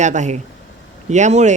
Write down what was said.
जात आहे. यामुळे.